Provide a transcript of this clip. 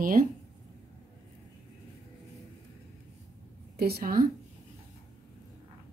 9.